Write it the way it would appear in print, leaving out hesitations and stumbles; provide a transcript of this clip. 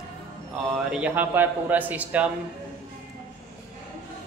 और यहाँ पर पूरा सिस्टम।